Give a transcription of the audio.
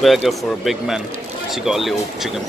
Burger for a big man. She got a little chicken.